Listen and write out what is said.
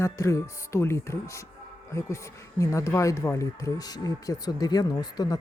На 3 100 літри, а якось, ні, на 2,2 літри 590, на